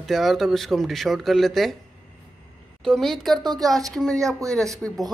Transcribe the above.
तैयार। तब इसको हम डिश आउट कर लेते हैं। तो उम्मीद करता हूँ कि आज की मेरी आपको ये रेसिपी बहुत।